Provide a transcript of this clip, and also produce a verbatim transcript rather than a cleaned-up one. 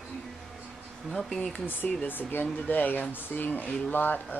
I'm hoping you can see this again today. I'm seeing a lot of